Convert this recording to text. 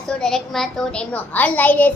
દરેકમાં તો તેમનો હલ લાવી.